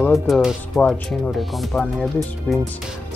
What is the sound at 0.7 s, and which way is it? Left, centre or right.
Speech, centre.